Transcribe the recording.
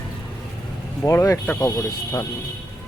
বড় একটা কবরস্থান।